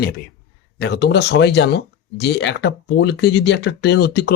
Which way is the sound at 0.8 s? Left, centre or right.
Left.